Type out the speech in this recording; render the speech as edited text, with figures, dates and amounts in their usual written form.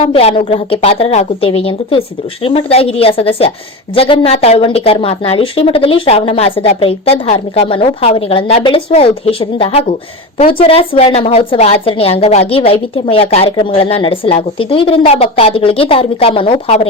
ಅನುಗ್ರಹಕ್ಕೆ ಪಾತ್ರರಾಗುತ್ತೇವೆ ಎಂದು ತಿಳಿಸಿದರು. ಶ್ರೀಮಠದ ಹಿರಿಯ ಸದಸ್ಯ ಜಗನ್ನಾಥ್ ಅಳವಂಡಿಕರ್ ಮಾತನಾಡಿ, ಶ್ರೀಮಠದಲ್ಲಿ ಶ್ರಾವಣ ಮಾಸದ ಪ್ರಯುಕ್ತ ಧಾರ್ಮಿಕ ಮನೋಭಾವನೆಗಳನ್ನು ಬೆಳೆಸುವ ಉದ್ದೇಶದಿಂದ ಹಾಗೂ ಪೂಜ್ಯರ ಸ್ವರ್ಣ ಮಹೋತ್ಸವ ಆಚರಣೆಯ ಅಂಗವಾಗಿ ವೈವಿಧ್ಯಮಯ ಕಾರ್ಯಕ್ರಮಗಳನ್ನು ನಡೆಸಲಾಗುತ್ತಿದ್ದು, ಇದರಿಂದ ಭಕ್ತಾದಿಗಳಿಗೆ ಧಾರ್ಮಿಕ ಮನೋಭಾವನೆ.